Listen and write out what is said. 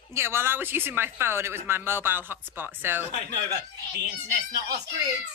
Yeah, well, I was using my phone. It was my mobile hotspot, so... I know, but the internet's not off-grid.